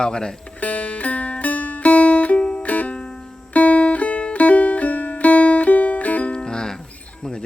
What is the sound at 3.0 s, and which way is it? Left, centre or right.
Music, left.